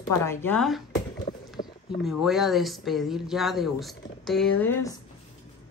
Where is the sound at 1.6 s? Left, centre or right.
Left.